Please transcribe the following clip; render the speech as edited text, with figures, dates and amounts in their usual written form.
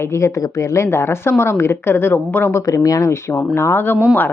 ஐதீகத்துக்கு பேரில் இந்த அரச மரம் இருக்கிறது ரொம்ப ரொம்ப பெருமையான விஷயம். நாகமும்.